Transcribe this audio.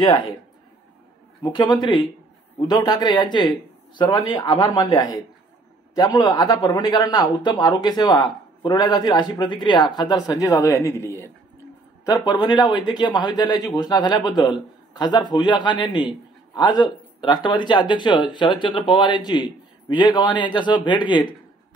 आहे. मुख्यमंत्री उद्धव ठाकरे यांचे सर्वांनी आभार मानले आहेत. त्यामुळं आता परभणीकरांना उत्तम आरोग्यसेवा पुरवल्या जातील अशी प्रतिक्रिया खासदार संजय जाधव यांनी दिली आहे. तर परभणीला वैद्यकीय महाविद्यालयाची घोषणा झाल्याबद्दल खासदार फौजिया खान यांनी आज राष्ट्रवादीचे अध्यक्ष शरदचंद्र पवार यांची विजय गव्हाणे यांच्यासह भेट घेत.